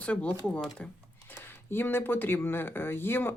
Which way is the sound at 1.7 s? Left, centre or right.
Left.